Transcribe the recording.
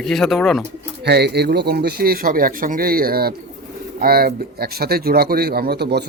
একই সাথে উড়ানো? হ্যাঁ, এগুলো কম বেশি সব একসঙ্গেই একসাথে জোড়া করি আমরা তো বছর।